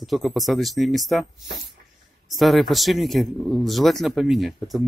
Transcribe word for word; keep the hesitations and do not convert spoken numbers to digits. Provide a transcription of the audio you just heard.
Только посадочные места. Старые подшипники желательно поменять, потому